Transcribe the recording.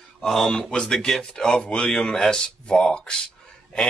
Was the gift of William S. Vaux.